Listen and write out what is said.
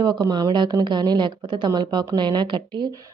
ఒక మామిడాకును కానీ లేకపోతే తమలపాకునైనా కట్టి.